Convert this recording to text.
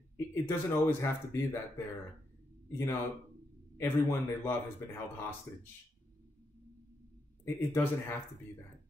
It doesn't always have to be that they're, you know, everyone they love has been held hostage. It doesn't have to be that.